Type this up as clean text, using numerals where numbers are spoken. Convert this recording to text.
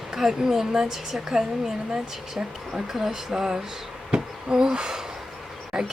Kalbim yerinden çıkacak, kalbim yerinden çıkacak. Arkadaşlar. Of.